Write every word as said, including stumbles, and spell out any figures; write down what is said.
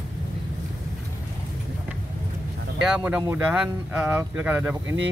Ya, mudah-mudahan uh, Pilkada Depok ini.